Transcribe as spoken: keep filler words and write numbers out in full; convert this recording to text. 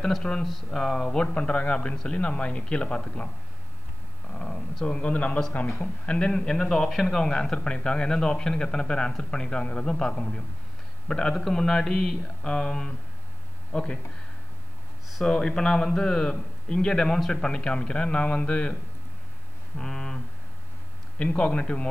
எத்தனை students vote பண்ணுறாங்க அப்படின்னு சொல்லி நம்ம இங்கே கீழே பார்த்துக்கலாம். ஸோ இங்கே வந்து நம்பர்ஸ் காமிக்கும். அண்ட் then எந்தெந்த ஆப்ஷனுக்கு அவங்க ஆன்சர் பண்ணியிருக்காங்க, எந்தெந்த ஆப்ஷனுக்கு எத்தனை பேர் ஆன்சர் பண்ணியிருக்காங்கிறதும் பார்க்க முடியும். பட் அதுக்கு முன்னாடி ஓகே, ஸோ இப்போ நான் வந்து இங்கே டெமான்ஸ்ட்ரேட் பண்ணி காமிக்கிறேன். நான் வந்து இன்காக்னேட்டிவ்.